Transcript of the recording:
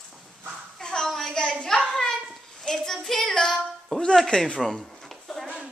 Oh my God, Johan! It's a pillow. Where that came from?